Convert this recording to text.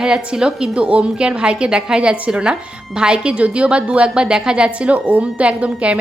যাচ্ছিল, কিন্তু ওমকে আর ভাইকে দেখাই যাচ্ছিল না। ভাইকে যদিও বা দু একবার দেখা যাচ্ছিল, ওম তো একদম ক্যামেরা।